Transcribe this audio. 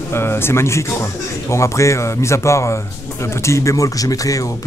C'est magnifique, quoi. Bon, après, mis à part le petit bémol que je mettrai au